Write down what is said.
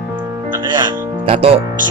Ano yan? Tato.